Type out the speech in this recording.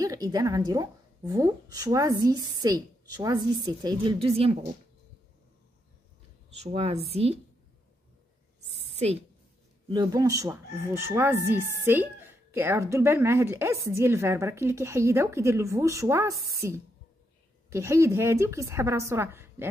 إذا غنديرو vous choisissez. Choisissez تاهي ديال deuxième groupe. Choisissez le bon choix. Vous choisissez. كيردوا البال مع هاد ال s ديال ال verbe، راه كاين اللي كيحيدها وكيدير vous choisissez، كيحيد هادي وكيسحب راسو راه.